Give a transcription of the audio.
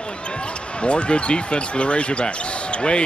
More good defense for the Razorbacks. Wade.